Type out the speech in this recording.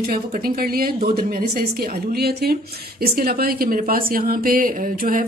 जो है वो कटिंग कर लिया है। दो दरमियाने साइज़ के आलू लिए थे। इसके अलावा कि मेरे पास यहाँ पे जो है।